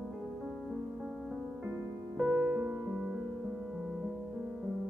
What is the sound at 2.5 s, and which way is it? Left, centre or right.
Music, centre.